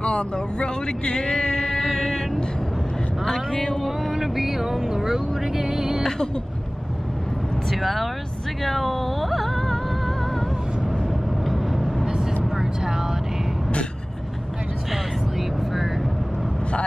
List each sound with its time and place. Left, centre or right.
0.0 s speech: left
0.7 s speech: left
1.3 s music: left
3.4 s speech: centre
3.7 s speech: centre
4.1 s speech: centre
5.3 s vehicle: centre
6.0 s vehicle: left
7.7 s speech: centre
8.6 s music: centre
11.4 s vehicle: centre
12.4 s vehicle: centre
14.9 s vehicle: centre